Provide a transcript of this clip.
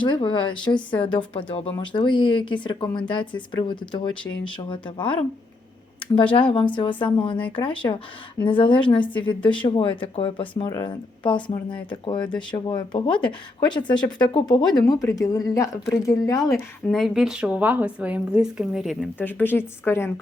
Можливо, щось до вподоби, можливо, є якісь рекомендації з приводу того чи іншого товару. Бажаю вам всього самого найкращого, в незалежності від дощової такої пасмурної такої дощової погоди. Хочеться, щоб в таку погоду ми приділяли найбільшу увагу своїм близьким і рідним. Тож біжіть скоренько.